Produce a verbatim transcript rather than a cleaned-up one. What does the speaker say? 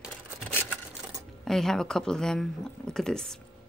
I have a couple of them. Look at this.